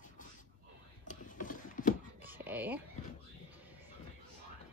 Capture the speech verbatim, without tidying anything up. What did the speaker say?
Okay.